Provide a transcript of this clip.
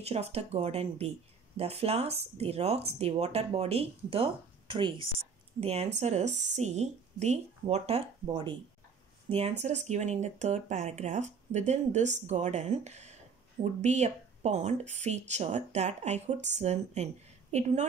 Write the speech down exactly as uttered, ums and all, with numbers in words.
Of the garden be? The flowers, the rocks, the water body, the trees. The answer is C, the water body. The answer is given in the third paragraph. Within this garden would be a pond feature that I could swim in. It would not